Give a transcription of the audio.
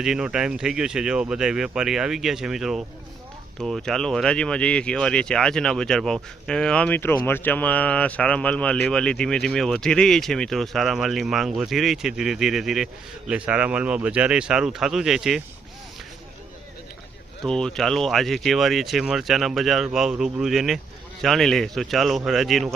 હરાજીનો time થઈ ગયો છે. જો બધા વેપારી આવી ગયા છે મિત્રો. તો ચાલો હરાજીમાં જઈએ, કેવા રહે છે આજના બજાર ભાવ. હા મિત્રો, મરચામાં સારા માલમાં લેવાલી ધીમે ધીમે વધી રહી છે મિત્રો. સારા માલની માંગ વધી રહી છે ધીરે ધીરે ધીરે, એટલે સારા માલમાં બજારે સારું થતું જાય છે. તો ચાલો આજે કેવા રહે છે મરચાના બજાર ભાવ, રૂબરૂ જઈને જાણી લઈએ. તો ચાલો હરાજીનું.